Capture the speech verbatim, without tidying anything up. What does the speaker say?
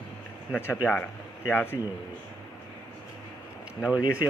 နှစ်ချက်ပြတာတရားစီရင်ရေးနောက်ရေးစီ။